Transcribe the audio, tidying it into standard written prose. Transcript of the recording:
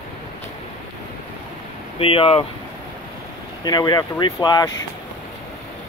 You know, we'd have to reflash.